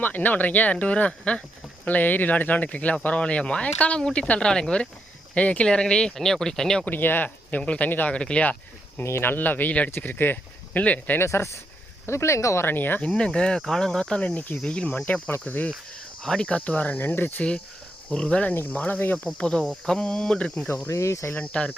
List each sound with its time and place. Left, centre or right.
0.0 s speech: left; by 6.8 s centre
6.8 s speech: left
7.6 s speech: centre
7.9 s speech: left
8.1 s speech: centre
9.0 s speech: left
11.2 s speech: left
12.6 s speech: left
13.0 s speech: centre
16.2 s speech: centre; by 17.4 s left
18.1 s speech: centre
18.5 s speech: left
20.8 s cricket: left
21.3 s speech: centre